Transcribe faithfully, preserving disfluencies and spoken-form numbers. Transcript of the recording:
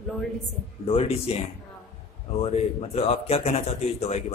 लोल्डी से। लोल्डी से हैं। हाँ। और मतलब आप क्या कहना चाहते हो इस दवाई के बारे में?